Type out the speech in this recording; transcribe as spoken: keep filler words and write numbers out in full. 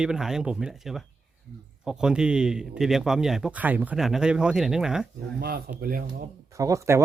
มีปัญหาอย่างผมนี่แหละเชื่อปะ เพราะคนที่ที่เลี้ยงฟาร์มใหญ่เพราะไข่มันขนาดนั้นเขาจะไปเพาะที่ไหนนักหนา ลงมากเข้าไปแล้วครับ เขาก็แต่ว่า